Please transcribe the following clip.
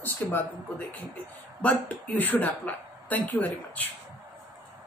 उसके बाद उनको देखेंगे, but you should apply. Thank you very much.